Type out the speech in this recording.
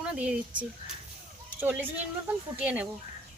দিয়ে দিচ্ছি। 40 মিনিট মতন ফুটিয়ে নেব।